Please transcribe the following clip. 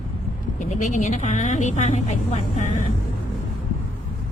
เห็นเล็กๆอย่างเงี้ยนะคะ รีดผ้าให้ไปทุกวันค่ะ